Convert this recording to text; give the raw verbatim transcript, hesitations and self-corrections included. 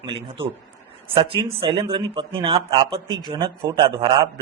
Blackmailing હતું. સચિન શૈલેન્દ્રની પત્નીના આપત્તિજનક ફોટા દ્વારા.